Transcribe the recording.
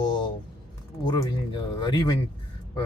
рівень.